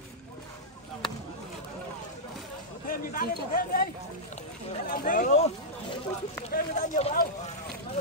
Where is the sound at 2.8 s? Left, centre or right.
Left.